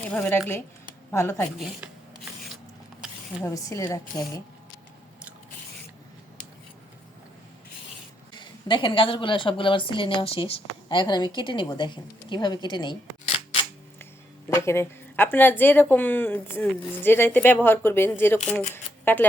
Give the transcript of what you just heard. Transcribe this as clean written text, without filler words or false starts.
এভাবে রাখলে ভালো থাকবে। এভাবে ছিলে রাখি আগে। দেখেন গাজরগুলো সবগুলো আমার ছিলে নেওয়া শেষ। আর এখন আমি কেটে নিব। দেখেন কিভাবে কেটে নেই। দেখেন আপনারা যেরকম যেটাতে ব্যবহার করবেন, যেরকম কাটলে।